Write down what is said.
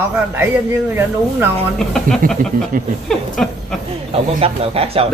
Đẩy anh chứ anh uống no anh. Không có cách nào khác sao.